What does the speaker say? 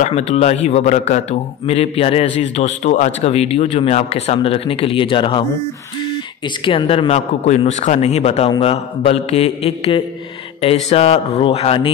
रहमतुल्लाहि व बरकातुहू। मेरे प्यारे अजीज़ दोस्तों, आज का वीडियो जो मैं आपके सामने रखने के लिए जा रहा हूँ, इसके अंदर मैं आपको कोई नुस्खा नहीं बताऊंगा, बल्कि एक ऐसा रूहानी।